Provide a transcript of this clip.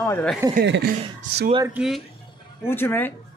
समझ रहे हैं? सुअर की पूंछ में।